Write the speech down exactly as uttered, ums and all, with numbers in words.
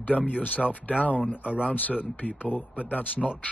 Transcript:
Dumb yourself down around certain people, but that's not